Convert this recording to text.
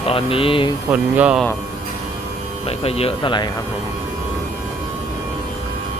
ตอนนี้คนก็ ไม่ค่อยเยอะเท่าไหร่ครับผม